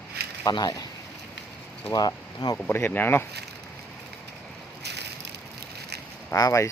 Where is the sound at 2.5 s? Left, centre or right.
Left.